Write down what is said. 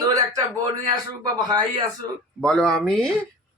একটা বোনই আসুক বা ভাই আসুক। বলো আমি।